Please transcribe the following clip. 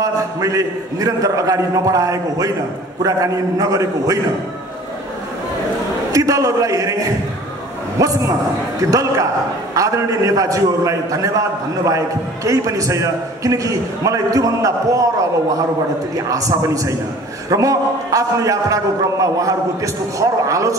मैले निरन्तर अगाडि नबढाएको होइन, कुराकानी नगरेको होइन। ती दलहरूलाई हेरेँ, मसँग ती दलका आदरणीय नेताज्यूहरूलाई धन्यवाद भन्नु बाहेक केही पनि छैन, किनकि मलाई त्योभन्दा पर अब उहाँहरूबाट त्यति आशा पनि छैन। र म आफ्नो यात्राको क्रममा उहाँहरूको त्यस्तो खरो आलोचना।